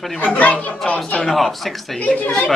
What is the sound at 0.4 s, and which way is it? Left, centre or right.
Speech, left.